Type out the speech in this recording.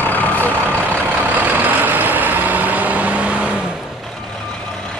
(no speech)